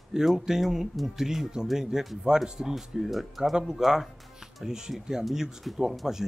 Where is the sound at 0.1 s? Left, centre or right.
Centre.